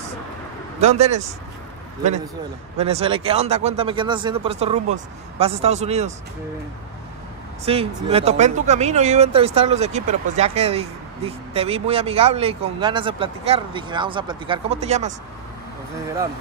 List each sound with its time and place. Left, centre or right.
0.7 s speech: centre
2.8 s speech: centre
7.6 s speech: centre